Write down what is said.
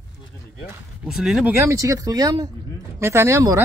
O'ziniki. Usulini bo'lganmi, ichiga tiqilganmi? Metani ham bor.